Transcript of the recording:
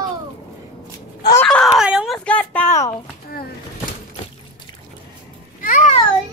Oh, I almost got foul. Oh.